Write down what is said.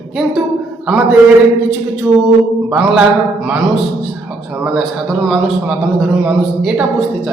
কিন্তু আমাদের কিছু কিছু বাংলার মানুষ, মানে সাধারণ মানুষ, সনাতনী ধর্মের মানুষ এটা বুঝতে চায়।